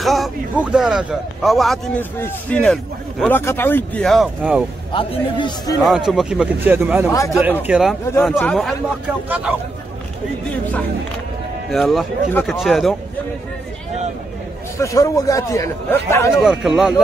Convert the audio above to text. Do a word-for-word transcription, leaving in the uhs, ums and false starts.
فوق درجه، ها هو عاطيني فيه ستين ألف ولا قطعوا يدي. ها ها هو عاطيني فيه ستين ألف. ها أنتم كما كتشاهدوا معنا متابعين الكرام، ها أنتم بحال ما هكا وقطعوا يديه بصح. يلا كما كتشاهدوا ستة شهور هو قاعد يعلف. تبارك الله.